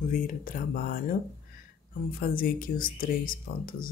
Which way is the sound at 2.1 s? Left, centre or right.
Left.